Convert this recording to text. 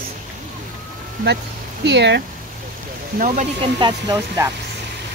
But here, nobody can touch those ducks.